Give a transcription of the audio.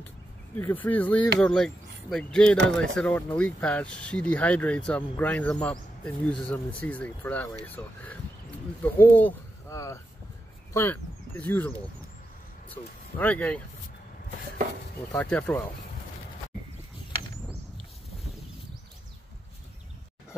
You can freeze leaves, or like Jay does, I said out in the leek patch, she dehydrates them, grinds them up, and uses them in seasoning for that way. So the whole plant is usable. So, all right, gang, we'll talk to you after a while.